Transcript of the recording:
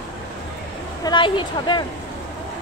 Helai hi tha ber.